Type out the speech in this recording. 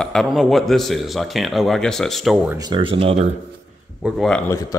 I don't know what this is. I can't, oh, I guess that's storage. There's another, we'll go out and look at